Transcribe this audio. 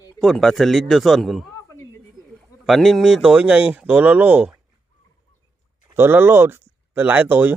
พุ่นปลาสลิดอยู่ส้นพุ่น ปลานิลมีตัวใหญ่ตัวละโล ตัวละโลแต่หลายตัวอยู่